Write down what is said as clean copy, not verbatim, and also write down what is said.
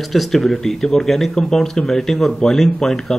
Next stability, जब organic compounds के melting और बॉइलिंग पॉइंट कम।